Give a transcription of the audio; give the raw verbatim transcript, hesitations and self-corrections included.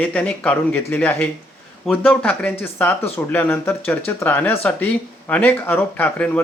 नेत्यांनी काढून घेतलेले आहे. उद्धव ठाकरेंची साथ सोडल्यानंतर चर्चेत राहण्यासाठी अनेक आरोप ठाकरेंवर.